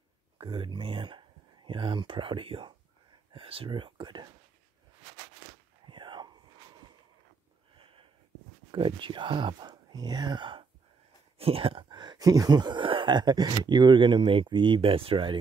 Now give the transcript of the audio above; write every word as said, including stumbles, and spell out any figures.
Good man. Yeah, I'm proud of you. That's real good. Yeah. Good job. Yeah. Yeah. You, you were gonna make the best riding.